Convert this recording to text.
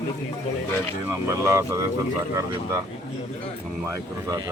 ಪಂಚಾಯತಿ ನಮ್ಮೆಲ್ಲ ಸದಸ್ಯರ ಸಹಕಾರದಿಂದ, ನಮ್ಮ ನಾಯಕರ ಸಹಕಾರ.